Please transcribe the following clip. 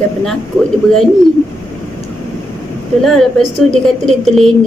Penakut, dia berani. Itulah, lepas tu dia kata dia terlena.